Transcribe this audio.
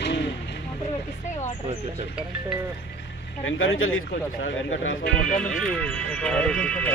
Motor పెట్టిస్తే water. వెనక నుంచి తీసుకోవచ్చు సార్, వెనక ట్రాన్స్ఫార్మర్ నుంచి.